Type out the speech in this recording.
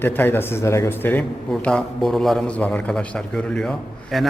Detayı da sizlere göstereyim. Burada borularımız var arkadaşlar, görülüyor.